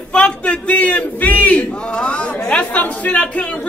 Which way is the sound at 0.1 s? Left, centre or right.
Centre.